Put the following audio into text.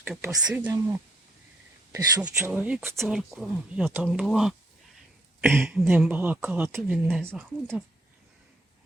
Посидимо. Пішов чоловік в церкву, я там була, не балакала, то він не заходив.